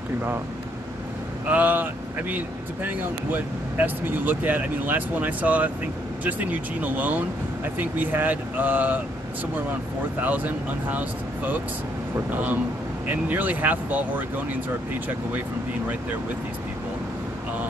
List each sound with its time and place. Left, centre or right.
1.5 s speech: right
6.8 s speech: centre
10.2 s speech: right
13.1 s speech: right